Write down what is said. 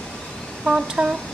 On top.